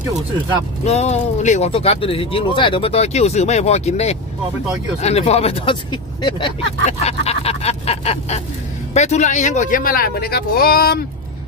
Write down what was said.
คิวซื้อครับ โอ้ เลขออกตัวกลับตัวนี้ ที่จริงลูกชายเดี๋ยวไปต่อคิวซื้อไม่พอกินได้ พอไปต่อคิวซื้อ อันนี้พอไปต่อซื้อ ไปธุระอีหยังก็เขมราฐมื้อนี้ครับผม